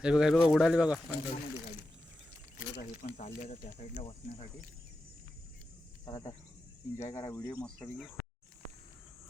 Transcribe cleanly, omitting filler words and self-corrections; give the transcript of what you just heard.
हे बघा, हे बघा, उडाले बघा. मध्ये गाडी. हे बघा, हे पण चालले आता त्या साईडला बसण्यासाठी. चला तर, एन्जॉय करा व्हिडिओ मस्तपैकी.